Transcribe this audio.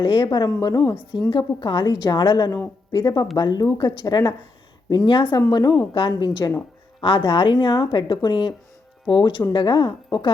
కళేబరంబును, సింగపు కాలి జాడలను, పిదప భల్లూక చరణ విన్యాసంబును కాన్పించెను. ఆ దారిన పెట్టుకుని పోవుచుండగా ఒక.